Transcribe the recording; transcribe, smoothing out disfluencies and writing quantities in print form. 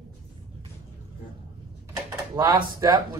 Last step would